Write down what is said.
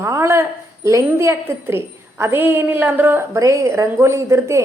ಭಾಳ ಲೆಂಗ್ದಿ ಆಗ್ತಿತ್ತು ರೀ. ಅದೇ ಏನಿಲ್ಲ ಅಂದ್ರೆ ಬರೇ ರಂಗೋಲಿ ಇದ್ರದ್ದೇ.